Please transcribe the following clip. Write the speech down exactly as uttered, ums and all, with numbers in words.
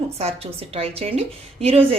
ఒకసారి చూసి ట్రై చేయండి. ఈరోజు.